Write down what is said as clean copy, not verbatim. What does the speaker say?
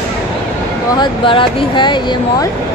बहुत बड़ा भी है ये मॉल।